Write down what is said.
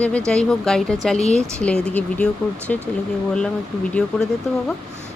যাবে। যাই হোক, গাড়িটা চালিয়ে ছেলে এদিকে ভিডিও করছে। ছেলেকে বললাম একটু ভিডিও করে দে তো বাবা।